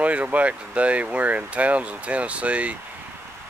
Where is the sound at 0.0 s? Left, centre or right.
Right.